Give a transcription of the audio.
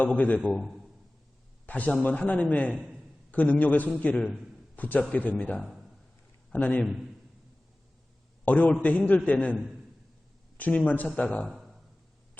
돌아보게 되고 다시 한번 하나님의 그 능력의 손길을 붙잡게 됩니다. 하나님, 어려울 때 힘들 때는 주님만 찾다가